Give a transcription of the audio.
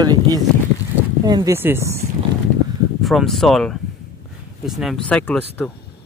Really easy. And this is from Seoul. It's named Cyclos 2.